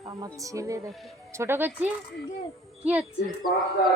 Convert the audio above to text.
আমার ছেলে দেখো, ছোট করছি কি হচ্ছে?